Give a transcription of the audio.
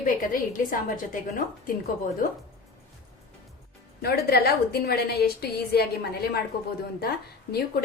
ಬೇಕಾದ್ರೆ ಇಡ್ಲಿ ಸಾಂಬಾರ್ ಜೊತೆಗೂ ತಿನ್ಕೋಬಹುದು. ನೋಡಿದ್ರಲ್ಲ ಉದ್ದಿನ ವಡೆನ ಎಷ್ಟು ಈಸಿಯಾಗಿ ಮನೇಲೆ ಮಾಡ್ಕೋಬಹುದು ಅಂತ. ನೀವು ಕೂಡ.